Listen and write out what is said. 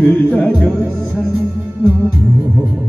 울다 저 산 넘어.